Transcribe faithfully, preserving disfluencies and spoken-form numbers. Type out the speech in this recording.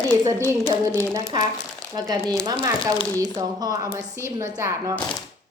ดีสดิ้งแต่มื้อนี้นะคะ แล้วก็นี่มาม่าเกาหลีสองห่อเอามาซิมเนาะจ้าเนาะ